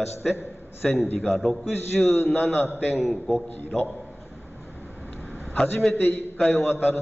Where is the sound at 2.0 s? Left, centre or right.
Left.